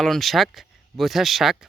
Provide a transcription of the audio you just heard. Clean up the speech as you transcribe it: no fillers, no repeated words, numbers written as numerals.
পালং শাক, বৈঠার শাক।